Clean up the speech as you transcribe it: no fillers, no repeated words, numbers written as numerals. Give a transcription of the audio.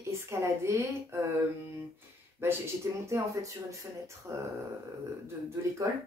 Escalader, j'étais montée en fait sur une fenêtre de l'école.